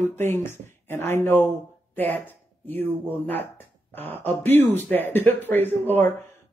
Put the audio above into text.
Things, and I know that you will not abuse that. Praise the Lord.